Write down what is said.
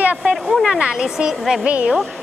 Voy a hacer un análisis, review.